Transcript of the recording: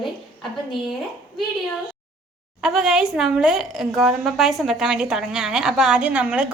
അപ്പോൾ നേരെ വീഡിയോ. അപ്പോൾ ഗൈസ്, നമ്മൾ ഗോതമ്പ് പായസം വെക്കാൻ വേണ്ടി തുടങ്ങുകയാണ്. അപ്പോൾ ആദ്യം നമ്മൾ